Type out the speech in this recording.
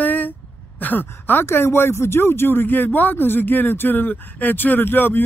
I can't wait for Juju to get Watkins to get into the